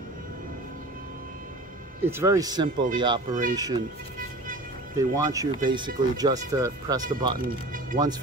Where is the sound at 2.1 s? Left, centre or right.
Centre.